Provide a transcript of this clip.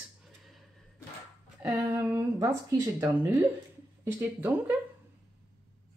Wat kies ik dan nu? Is dit donker?